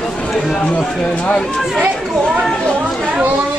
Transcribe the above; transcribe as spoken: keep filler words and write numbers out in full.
Not enough there now.